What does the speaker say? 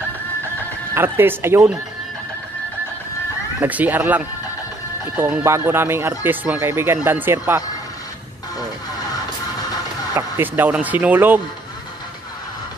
Artist, ayun. Nag-CR lang. Ito ang bago naming artist mga kaibigan, dancer pa. Oh. Practice daw ng sinulog.